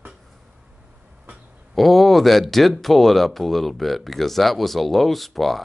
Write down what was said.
Oh, that did pull it up a little bit because that was a low spot.